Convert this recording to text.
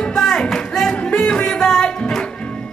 Left me with that.